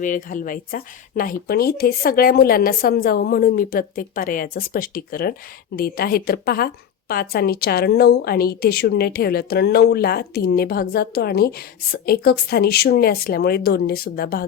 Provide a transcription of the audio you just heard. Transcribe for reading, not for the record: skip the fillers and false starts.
वेळ घालवायचा नाही. पण इथे सगळ्या मुलांना समजावं म्हणून मी प्रत्येक पर्यायाचं स्पष्टीकरण देत आहे. तर पहा, 5 आणि 4 9 आणि इथे 0 ठेवलं तर 9ला 3ने भाग जातो आणि एकक स्थानी 0 असल्यामुळे 2ने सुद्धा भाग.